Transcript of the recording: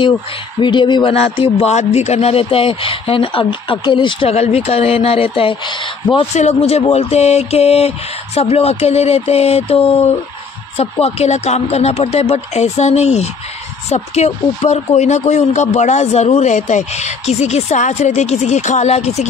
हूँ, वीडियो भी बनाती हूँ, बात भी करना रहता है एंड अकेले स्ट्रगल भी करना रहता है। बहुत से लोग मुझे बोलते हैं कि सब लोग अकेले रहते हैं तो सबको अकेला काम करना पड़ता है, बट ऐसा नहीं है। सबके ऊपर कोई ना कोई उनका बड़ा ज़रूर रहता है। किसी की सास रहती है, किसी की खाला, किसी की।